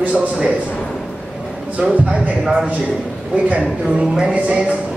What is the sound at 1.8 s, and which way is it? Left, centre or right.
Speech, right.